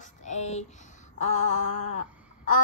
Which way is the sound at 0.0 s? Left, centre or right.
Left.